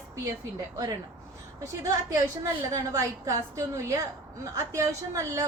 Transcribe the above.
SPFന്റെ ഒരെണ്ണം. പക്ഷെ ഇത് അത്യാവശ്യം നല്ലതാണ്, വൈറ്റ് കാസ്റ്റ് ഒന്നുമില്ല, അത്യാവശ്യം നല്ല.